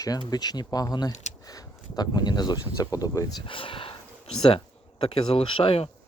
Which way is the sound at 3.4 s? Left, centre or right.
Left.